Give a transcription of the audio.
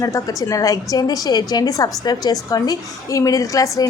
ఒక చిన్న లైక్ చేయండి, షేర్ చేయండి, సబ్స్క్రైబ్ చేసుకోండి. ఈ మిడిల్ క్లాస్.